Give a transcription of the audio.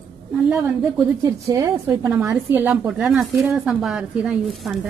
நல்லா வந்து கொதிச்சிருச்சு. ஸோ இப்போ நம்ம அரிசி எல்லாம் போட்டுலாம். நான் சீரக சம்பா அரிசி தான் யூஸ் பண்றேன்.